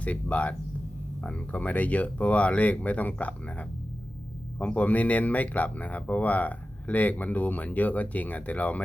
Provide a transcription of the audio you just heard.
10 บาท มันก็ไม่ได้เยอะเพราะว่าเลขไม่ต้องกลับนะครับ ของผมนี่เน้นไม่กลับนะครับ เพราะว่าเลขมันดูเหมือนเยอะก็จริงอ่ะแต่เราไม่